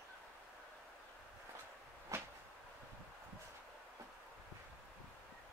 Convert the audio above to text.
(no speech)